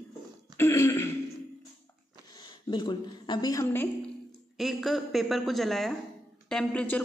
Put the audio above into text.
बिल्कुल, अभी हमने एक पेपर को जलाया, टेम्परेचर।